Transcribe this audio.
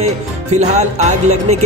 फिलहाल आग लगने के